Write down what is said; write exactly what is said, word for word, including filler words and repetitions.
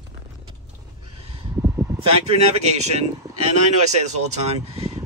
Factory navigation, and I know I say this all the time,